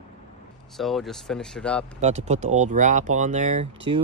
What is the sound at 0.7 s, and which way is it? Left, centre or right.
Speech, centre.